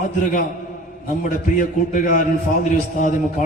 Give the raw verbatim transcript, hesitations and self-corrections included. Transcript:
മാതൃക നമ്മുടെ പ്രിയ കൂട്ടുകാരൻ ഫാദിൽ ഉസ്താദ് നമുക്ക്.